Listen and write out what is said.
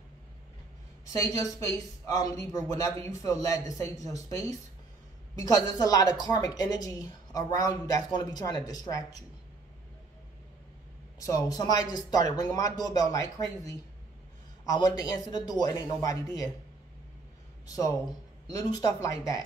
Sage your space, Libra, whenever you feel led to sage your space, because there's a lot of karmic energy around you that's going to be trying to distract you. So somebody just started ringing my doorbell like crazy. I wanted to answer the door and ain't nobody there. So little stuff like that.